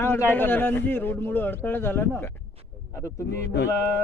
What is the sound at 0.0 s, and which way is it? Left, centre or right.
A man's voice, left.